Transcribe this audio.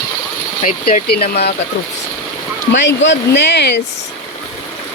5:30 na, mga katrops. My goodness!